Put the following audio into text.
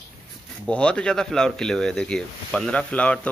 बहुत ज़्यादा फ्लावर खिले हुए हैं। देखिए 15 फ्लावर तो।